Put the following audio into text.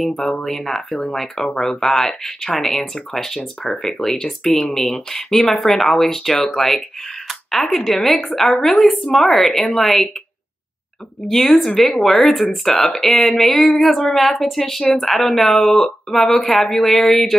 Bubbly and not feeling like a robot trying to answer questions perfectly, just being me. Me and my friend always joke, like, academics are really smart and like use big words and stuff. And maybe because we're mathematicians, I don't know, my vocabulary